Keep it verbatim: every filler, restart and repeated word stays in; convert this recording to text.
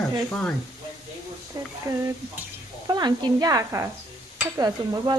It's fine. Taste good. ฝรั่งกินยากค่ะ ถ้าเกิดสมมติว่า